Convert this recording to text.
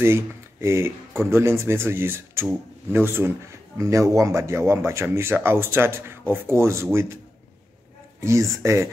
Say condolence messages to Nelson Wamba Dia Wamba Chamisa. I'll start, of course, with his